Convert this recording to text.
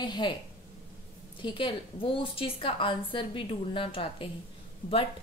है, ठीक है, वो उस चीज का आंसर भी ढूंढना चाहते हैं, बट।